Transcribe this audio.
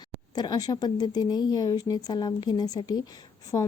तर अशा पद्धतीने या योजनेचा लाभ घेण्यासाठी फॉर्म.